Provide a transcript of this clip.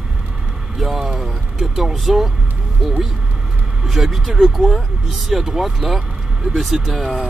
Il y a 14 ans, oh oui, j'habitais le coin, ici à droite, là, et ben c'était un